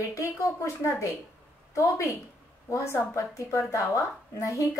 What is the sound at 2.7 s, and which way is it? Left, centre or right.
A woman's voice, left.